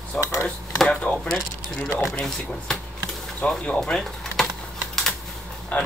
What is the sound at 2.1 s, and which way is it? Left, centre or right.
Speech, centre.